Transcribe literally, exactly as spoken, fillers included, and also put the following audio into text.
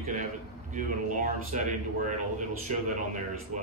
You can have it do an alarm setting to where it'll, it'll show that on there as well.